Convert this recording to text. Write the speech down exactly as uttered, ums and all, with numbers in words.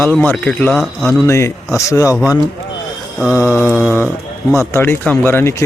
माल मार्केटला आणू नये असं आव्हान अ, माथाडी कामगारांनी केलं.